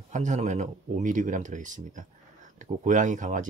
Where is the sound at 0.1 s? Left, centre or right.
Right.